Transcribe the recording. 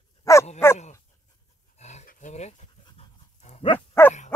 No, dobre. Tak, dobre.